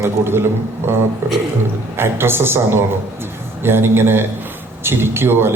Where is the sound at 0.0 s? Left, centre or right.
Right.